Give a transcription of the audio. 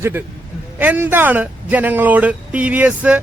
എന്താണ് ജനങ്ങളോട് TVS?